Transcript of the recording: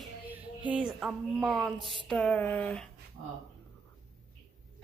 He's a monster. Oh.